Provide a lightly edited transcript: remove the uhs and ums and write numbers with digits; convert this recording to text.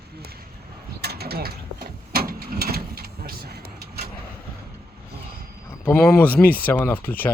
Ось. По-моєму, з місця вона включає.